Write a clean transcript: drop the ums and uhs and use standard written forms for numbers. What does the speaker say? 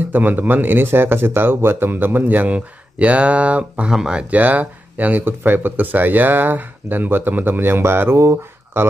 Teman-teman, ini saya kasih tahu buat teman-teman yang ya paham aja, yang ikut private ke saya, dan buat teman-teman yang baru, kalau